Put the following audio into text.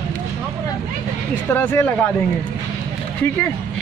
इस तरह से लगा देंगे, ठीक है।